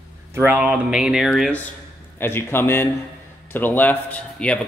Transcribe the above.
Throughout all the main areas, as you come in to the left, you have a